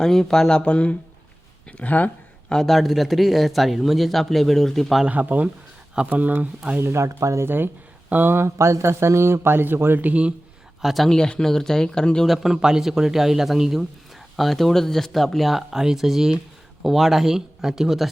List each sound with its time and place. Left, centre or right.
0.0 s speech: centre
0.6 s speech: left
1.8 s speech: left
2.5 s speech: centre
5.0 s speech: right
7.4 s speech: right
8.3 s speech: right
10.0 s speech: right
10.8 s speech: centre
11.1 s speech: centre
12.4 s a man's voice: centre